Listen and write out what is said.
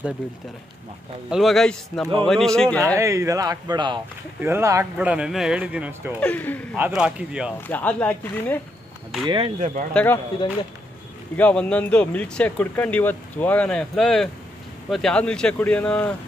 ಬೀಳ್ತಾರೆ ಅಲ್ವಾ ಗೈಸ್? ನಮ್ಮ ಮನೀಷಿಗೆ ಇದೆಲ್ಲ ಹಾಕ್ಬೇಡ, ಇದೆಲ್ಲ ಹಾಕ್ಬೇಡ, ನೆನ್ನೆ ಹೇಳಿದ್ದೀನಿ ಅಷ್ಟು, ಆದ್ರೂ ಹಾಕಿದ್ಯಾ? ಯಾವ್ದು ಹಾಕಿದ್ದೀನಿ? ಅದು ಹೇಳ್ದೆ ಬೇಡ. ತಗೋ ಇದಂಗೆ. ಈಗ ಒಂದೊಂದು ಮಿಲ್ಕ್ ಶೇಕ್ ಕುಡ್ಕೊಂಡು ಇವತ್ತು ಹೋಗೋಣ. ಇವತ್ತು ಯಾವ್ದು ಮಿಲ್ಕ್ ಶೇಕ್ ಕುಡಿಯೋಣ?